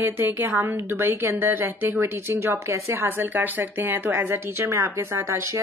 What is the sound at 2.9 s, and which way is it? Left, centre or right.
A woman's voice, right.